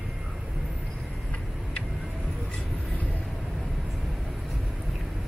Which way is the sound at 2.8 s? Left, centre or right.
Left.